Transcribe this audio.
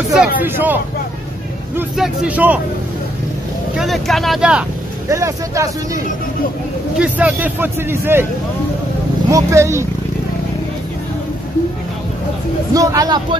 Nous exigeons que le Canada et les États-Unis qui cessent d'infantiliser mon pays. Non à la